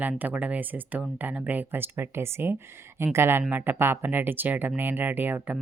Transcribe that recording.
అంతా కూడా వేసేస్తూ ఉంటాను బ్రేక్ఫాస్ట్ పెట్టేసి. ఇంకా అలా అనమాట. పాపను రెడీ చేయడం, నేను రెడీ అవ్వటం.